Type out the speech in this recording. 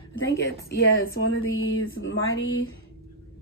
I think it's, yeah, it's one of these Mighty.